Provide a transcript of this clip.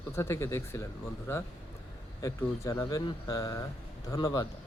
কোথা থেকে দেখছিলেন বন্ধুরা একটু জানাবেন। ধন্যবাদ।